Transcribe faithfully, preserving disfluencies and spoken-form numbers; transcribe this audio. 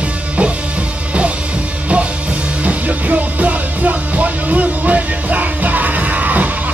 Your cold solid dust on your liver and your tax.